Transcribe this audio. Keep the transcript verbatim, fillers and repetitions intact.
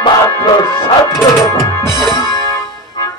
মাত্র সাতশো।